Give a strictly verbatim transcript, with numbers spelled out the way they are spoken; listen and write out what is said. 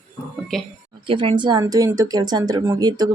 Okay. Okay friends, ಅಂತೂ ಇಂತೂ ಕೆಲಸ ಅಂತೂ ಮುಗೀತು.